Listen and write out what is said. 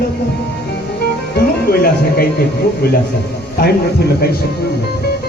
ઘણું બોલ્યા છે, કઈ કઈ ઘણું બોલ્યા છે, ટાઈમ નથી એટલે કહી શકું નથી.